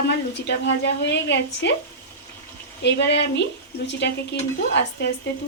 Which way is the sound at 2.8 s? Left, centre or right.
Left.